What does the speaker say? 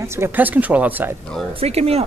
We got pest control outside. No. Freaking me out.